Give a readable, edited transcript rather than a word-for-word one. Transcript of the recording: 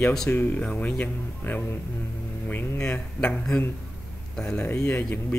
Giáo sư Nguyễn Đăng Hưng tại lễ dựng.